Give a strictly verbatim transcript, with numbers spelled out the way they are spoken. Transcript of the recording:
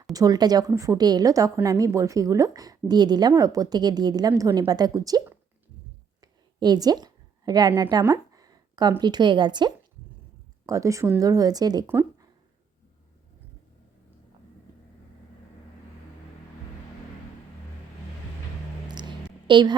ঝোলটা যখন ফুটে এলো তখন আমি বরফিগুলো দিয়ে দিলাম, আর ওপর থেকে দিয়ে দিলাম ধনে পাতা কুচি। এই যে রান্নাটা আমার কমপ্লিট হয়ে গেছে, কত সুন্দর হয়েছে দেখুন। এইভাবে।